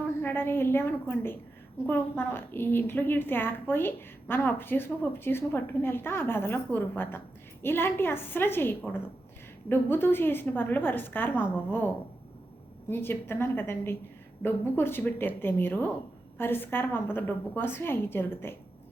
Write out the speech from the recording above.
ఉంటున్నాడని వెళ్ళామనుకోండి, ఇంకో మనం ఈ ఇంట్లో వీడు తేకపోయి మనం అప్పు చేసుకుని పప్పు చేసుకుని పట్టుకుని వెళ్తాం, ఆ బాధలో కూరుకుపోతాం. ఇలాంటివి అస్సలు చేయకూడదు. డబ్బుతో చేసిన పనులు పరిష్కారం అవ్వవు. నేను చెప్తున్నాను కదండి, డబ్బు ఖర్చు పెట్టేస్తే మీరు పరిష్కారం అవ్వదు, డబ్బు కోసమే అవి జరుగుతాయి.